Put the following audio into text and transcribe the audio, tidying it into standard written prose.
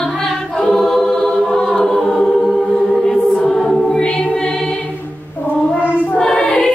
Have gone, and some remain. Always.